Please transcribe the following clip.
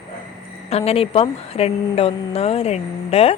അങ്ങനെ ഇപ്പം 2 1 2.